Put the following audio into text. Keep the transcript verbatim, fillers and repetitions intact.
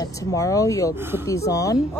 Tomorrow you'll put these on.